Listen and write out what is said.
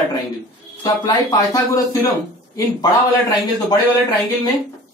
Triangle. तो apply Pythagoras theorem in बड़ा वाला ट्रायंगल। तो बड़े वाले ट्रायंगल में।